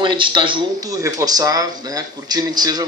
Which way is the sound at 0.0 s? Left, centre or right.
Centre.